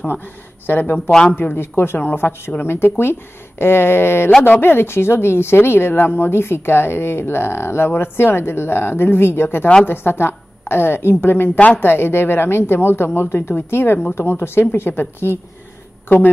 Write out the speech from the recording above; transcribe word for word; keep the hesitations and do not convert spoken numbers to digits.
Insomma, sarebbe un po' ampio il discorso, non lo faccio sicuramente qui. Eh, l'Adobe ha deciso di inserire la modifica e la lavorazione del, del video, che tra l'altro è stata eh, implementata ed è veramente molto molto intuitiva e molto molto semplice per chi come